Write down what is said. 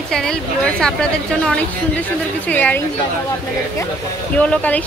Channel viewers, আপনাদের জন্য অনেক সুন্দর সুন্দর কিছু ইয়াররিংস দেখাবো আপনাদেরকে। ইয়েলো।